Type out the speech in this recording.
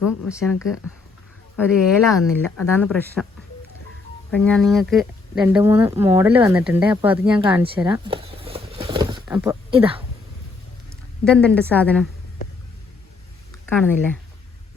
പക്ഷെ എനിക്ക് ഒരു ഏലാകുന്നില്ല, അതാണ് പ്രശ്നം. അപ്പം ഞാൻ നിങ്ങൾക്ക് 2-3 മോഡൽ വന്നിട്ടുണ്ട്, അപ്പോൾ അത് ഞാൻ കാണിച്ചു തരാം. അപ്പോൾ ഇതെന്തുണ്ട് സാധനം കാണുന്നില്ലേ?